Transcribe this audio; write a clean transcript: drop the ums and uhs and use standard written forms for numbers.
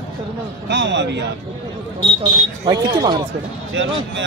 कहाँ अभी आप? भाई, कितने मांग रहे इसके? चलो।